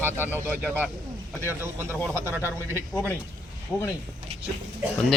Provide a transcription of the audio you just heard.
7, 8, 9, 10, 11, 12, 13, 14, 15, 16, 17, 18, 19, 20, 19, 19. 15.